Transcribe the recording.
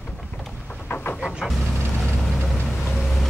Engine.